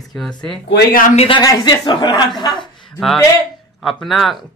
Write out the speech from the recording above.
इसकी वजह से। कोई काम नहीं था, कैसे सो रहा था। हाँ, अपना।